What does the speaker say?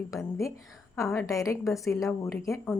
ಬಂದ್ವಿ. Direct bus ಇಲ್ಲ ಊರಿಗೆ. ಒಂದು.